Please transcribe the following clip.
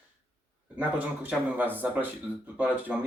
Na początku chciałbym Was zaprosić, polecić Wam.